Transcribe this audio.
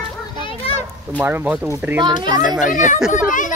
तो मार में बहुत उठ रही है, मेरे सुनने में आई है।